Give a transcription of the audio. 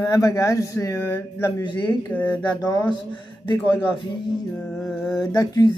Un bagage, c'est de la musique, de la danse, des chorégraphies, de la cuisine.